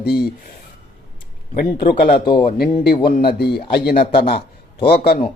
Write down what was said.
వెంట్రుకలతో నిండి ఉన్నది అయిన తన తోకను.